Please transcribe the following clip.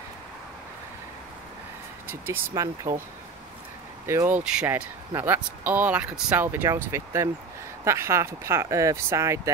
To dismantle the old shed. Now that's all I could salvage out of it. Then that half a part of side there.